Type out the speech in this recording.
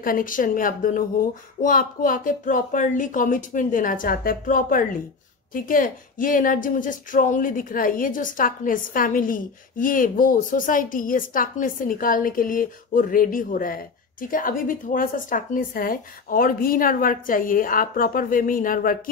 Connection में आप दोनों हो, वो आपको आके प्रॉपरली कमिटमेंट देना चाहता है, प्रॉपरली, ठीक है। ये एनर्जी मुझे स्ट्रांगली दिख रहा है। ये जो स्टकनेस, फैमिली, ये वो सोसाइटी, ये स्टकनेस से निकालने के लिए वो रेडी हो रहा है, ठीक है। अभी भी थोड़ा सा स्टकनेस है और भी इनर वर्क चाहिए, आप प्रॉपर वे में इनर वर्क।